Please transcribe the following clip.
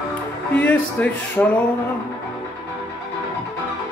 Jesteś szalona.